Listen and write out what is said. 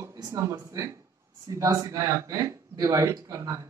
इस नंबर से सीधा सीधा यहाँ पे डिवाइड करना है।